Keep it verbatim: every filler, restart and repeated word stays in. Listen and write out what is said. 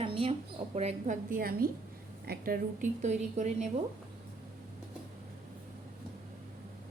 আমি অপর এক ভাগ দিয়ে আমি একটা রুটি তৈরি করে নেব।